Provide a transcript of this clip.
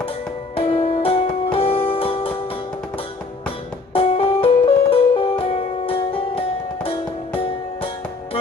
(no speech)